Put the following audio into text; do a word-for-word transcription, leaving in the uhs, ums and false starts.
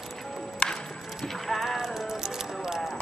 I love you so I.